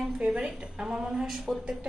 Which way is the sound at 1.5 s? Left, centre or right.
Centre.